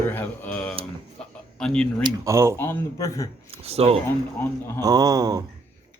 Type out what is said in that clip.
Have onion ring on the burger. So Like on. Oh.